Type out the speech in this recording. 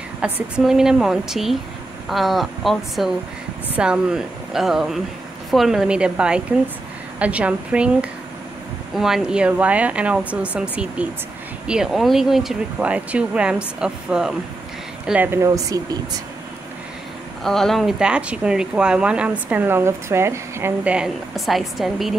A 6mm Monti, also some 4mm bicans, a jump ring, 1 ear wire, and also some seed beads. You're only going to require 2 grams of 11/0 seed beads. Along with that, you're going to require 1 arm span long of thread and then a size 10 beading.